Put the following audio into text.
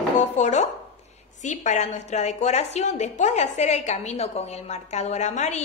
fósforo, ¿sí? Para nuestra decoración. Después de hacer el camino con el marcador amarillo,